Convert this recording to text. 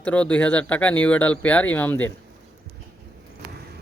মাত্র 2000 টাকা, নিউ এডাল পেয়ার ইমামদিন।